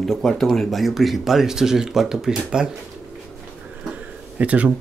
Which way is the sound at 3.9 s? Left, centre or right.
Centre.